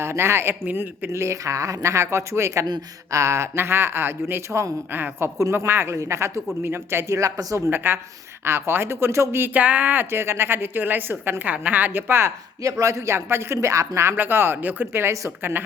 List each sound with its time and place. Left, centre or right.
0.0 s speech: right
7.2 s speech: right
7.9 s a woman's voice: right
12.8 s speech: right